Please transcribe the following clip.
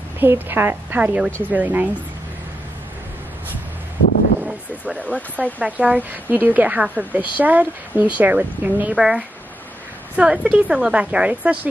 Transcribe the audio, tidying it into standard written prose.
Paved patio, which is really nice. This is what it looks like, backyard. You do get half of the shed and you share it with your neighbor. So it's a decent little backyard, especially